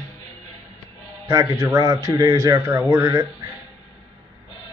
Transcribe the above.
Package arrived 2 days after I ordered it.